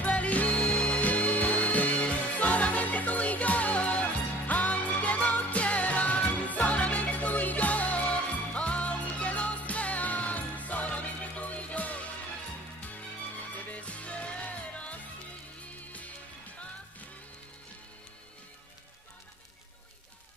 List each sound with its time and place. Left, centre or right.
0.0 s music: left